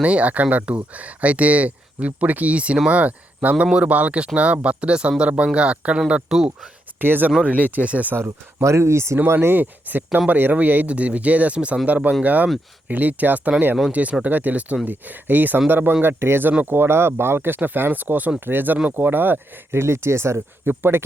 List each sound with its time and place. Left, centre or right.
0.0 s speech: right
6.2 s speech: centre
7.0 s speech: right
7.4 s speech: right
8.1 s speech: right
8.6 s speech: right
9.6 s speech: right
19.7 s speech: right
20.7 s speech: right